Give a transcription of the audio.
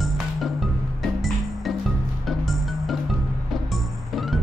(no speech)